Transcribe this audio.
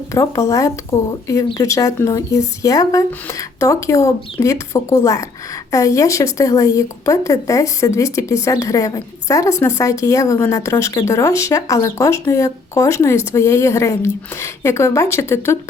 Про палетку бюджетну із Єви Токіо від Focallure. Я ще встигла її купити десь за 250 гривень. Зараз на сайті Єви вона трошки дорожча, але коштує кожної своєї гривні. Як ви бачите, тут